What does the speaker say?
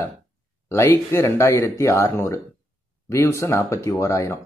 Like 2600, views 41,000.